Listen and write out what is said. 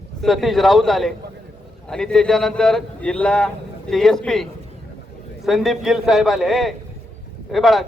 सतीश राऊत आले आणि त्याच्यानंतर जिल्हा SP Sandeep Gill साहेब आले. हे बाळा.